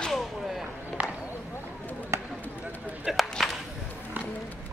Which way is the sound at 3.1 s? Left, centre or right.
Centre.